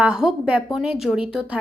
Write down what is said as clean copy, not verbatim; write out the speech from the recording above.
বাহক ব্যাপনে জড়িত।